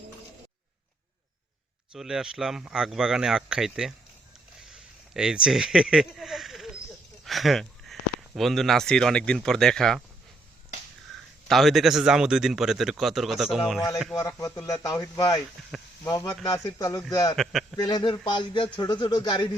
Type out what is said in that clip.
চলে আসলাম আখ বাগানে আখ খাইতে। এই যে বন্ধু নাসির, অনেকদিন পর দেখা। তাওহিদের কাছে যাবো 2 দিন পরে, তোর কতর কথা কম মনে। আসসালামু আলাইকুম ওয়া রাহমাতুল্লাহ। তাওহিদ ভাই, মোহাম্মদ নাসির তালুকদার প্লেনের পাশ দিয়ে ছোট ছোট গাড়ি।